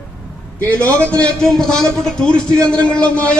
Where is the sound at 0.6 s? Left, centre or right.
Centre.